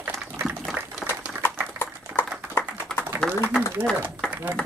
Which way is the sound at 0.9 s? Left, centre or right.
Centre.